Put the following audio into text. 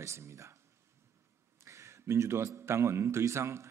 있습니다. 민주당은 더 이상